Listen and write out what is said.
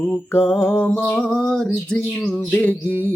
আমার জিন্দেগি।